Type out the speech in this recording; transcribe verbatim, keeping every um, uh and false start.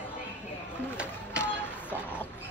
Soft.